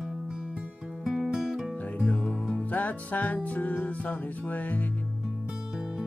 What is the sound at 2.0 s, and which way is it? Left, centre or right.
Music, centre.